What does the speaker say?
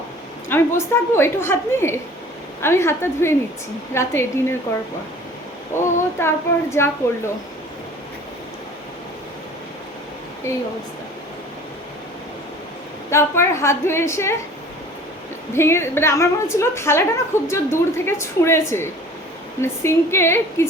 আমি বসে থাকবো একটু হাত নিয়ে, আমি হাতটা ধুয়ে নিচ্ছি রাতে ডিনার করার পর। ও তারপর যা করলো, এই অবস্থা। তারপর হাত ধুয়ে এসে ভেঙে, মানে আমার মনে হচ্ছিলো থালাটা না খুব জোর দূর থেকে ছুঁড়েছে, মানে সিঙ্কের।